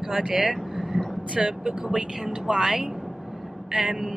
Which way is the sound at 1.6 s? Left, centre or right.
Right.